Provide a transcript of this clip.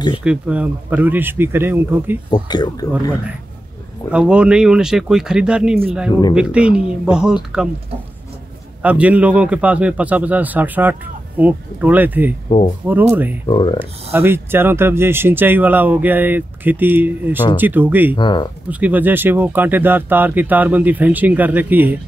उसकी परवरिश भी करे ऊँटों की। Okay okay. और बढ़ाए। अब वो नहीं होने से कोई खरीदार नहीं मिल रहा है, वो बिकते ही नहीं है, बहुत कम। अब जिन लोगों के पास में 50-50, 60-60 ऊँट टोले थे वो रो रहे हैं। अभी चारों तरफ जो सिंचाई वाला हो गया है, खेती सिंचित हो गई, उसकी वजह से वो कांटेदार तार की तारबंदी फेंसिंग कर रखी है।